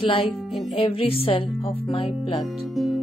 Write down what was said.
Life in every cell of my blood.